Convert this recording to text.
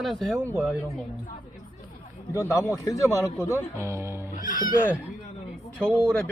산에서 해온 거야, 이런 거는. 이런 나무가 굉장히 많았거든. 근데 겨울에.